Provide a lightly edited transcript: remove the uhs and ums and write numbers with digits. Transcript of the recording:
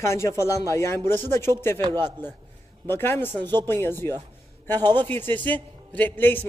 Kanca falan var. Yani burası da çok teferruatlı. Bakar mısınız? Open yazıyor. Ha, hava filtresi replacement.